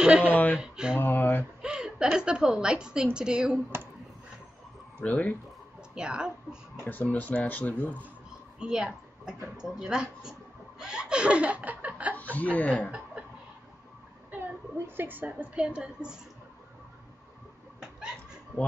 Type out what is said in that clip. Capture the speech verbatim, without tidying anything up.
Bye. Bye. That is the polite thing to do. Really? Yeah. Guess I'm just naturally rude. Yeah, I could have told you that. Yeah. And we fixed that with pandas.